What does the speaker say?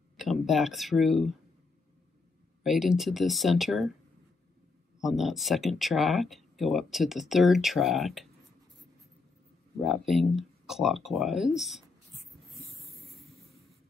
Come back through right into the center on that second track, go up to the third track, wrapping clockwise.